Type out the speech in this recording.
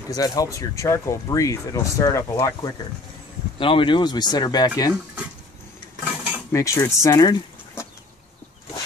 Because that helps your charcoal breathe. It'll start up a lot quicker. Then all we do is we set her back in, make sure it's centered.